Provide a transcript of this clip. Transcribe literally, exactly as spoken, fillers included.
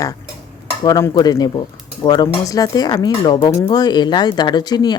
গরম করে নেব। গরম মশলাতে আমি লবঙ্গ, এলাচ, দারুচিনি।